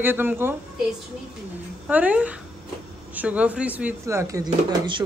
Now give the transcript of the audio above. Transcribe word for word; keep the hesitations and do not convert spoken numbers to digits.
तुमको? टेस्ट नहीं की मैंने। अरे, sugar free sweets ला के दिए ताकि।